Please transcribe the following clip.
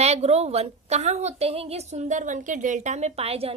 Mangrove one कहाँ होते हैं? ये सुंदरवन के डेल्टा में पाए जाने।